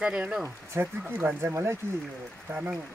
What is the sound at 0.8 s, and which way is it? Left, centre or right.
Speech, right.